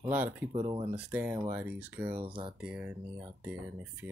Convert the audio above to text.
A lot of people don't understand why these girls out there and they out there and they feel.